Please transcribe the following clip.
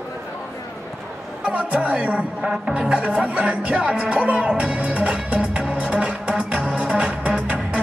Summertime. Elephant Man and Cat, come on.